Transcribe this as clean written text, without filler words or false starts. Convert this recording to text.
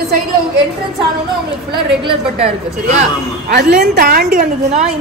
சைடுல என்ட்ரன்ஸ் ஆனோன்னா உங்களுக்கு ஃபுல்லா ரெகுலர் பட்டா இருக்கு, சரியா? அதுல இருந்து தாண்டி வந்ததுன்னா.